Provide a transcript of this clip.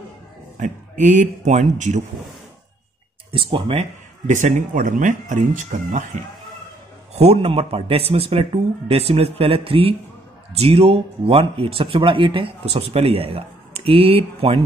And 8.04। इसको हमें descending order में अरेंज करना है। होल नंबर पर डेसिमल से पहले 2, डेसिमल से पहले 3, 0, 1, 8, सबसे बड़ा 8 है तो सबसे पहले ये आएगा 8.